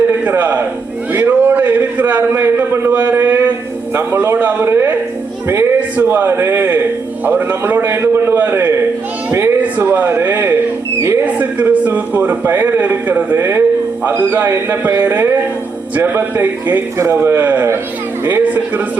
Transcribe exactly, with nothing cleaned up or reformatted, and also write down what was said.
இருக்கிறார். உயிரோடு இருக்கிறாருன்னா என்ன பண்ணுவாரு? நம்மளோட அவரு பேசுவாரு. அவர் நம்மளோட என்ன பண்ணுவாரு? பேசுவாரு. இயேசு கிறிஸ்துவுக்கு ஒரு பெயர் இருக்கிறது. அதுதான் என்ன பெயரு? ஜெபத்தை கேட்கிறவர். இயேசு கிறிஸ்து.